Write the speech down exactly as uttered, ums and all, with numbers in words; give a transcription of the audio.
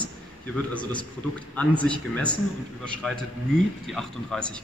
Hier wird also das Produkt an sich gemessen und überschreitet nie die achtunddreißig.